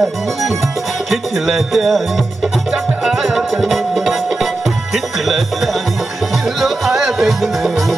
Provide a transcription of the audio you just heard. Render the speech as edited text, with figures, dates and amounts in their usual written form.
खिच लै त्यारी, झट आया तैनू, खिच लै त्यारी, बिल्लो आया तैनू।